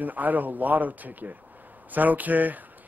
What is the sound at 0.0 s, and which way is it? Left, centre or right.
Speech, right.